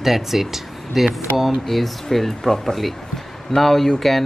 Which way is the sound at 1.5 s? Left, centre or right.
Centre.